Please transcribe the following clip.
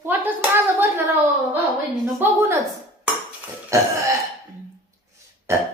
पोटच माझं भरलं राव भाऊ बहिणीनं बघूनच.